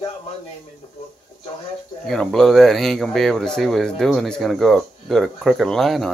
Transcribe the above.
Got my name in the book. Don't have to You're gonna blow that, he ain't gonna be able to see what it's doing. He's gonna go get a crooked line on.